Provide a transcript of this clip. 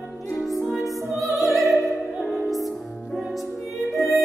And inside Cyprus, let me be.